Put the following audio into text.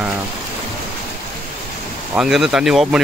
அங்கேருந்து தண்ணி ஓப்பன் பண்ணி.